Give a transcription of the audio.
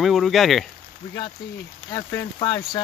What do we got here? We got the FN57.